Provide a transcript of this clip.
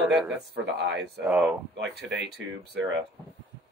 That's for the eyes. Oh. Like Today tubes. They're a.